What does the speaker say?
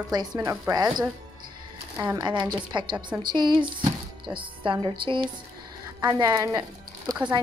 Replacement of bread. I then just picked up some cheese, just standard cheese. And then because I